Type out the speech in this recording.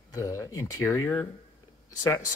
The interior side